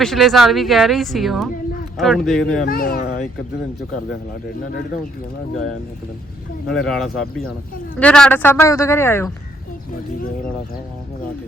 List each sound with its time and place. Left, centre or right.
0.0 s speech: centre
2.6 s speech: left
6.7 s speech: centre